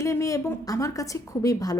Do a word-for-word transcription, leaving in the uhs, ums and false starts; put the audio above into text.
মেয়ে এবং আমার কাছে খুবই ভালো।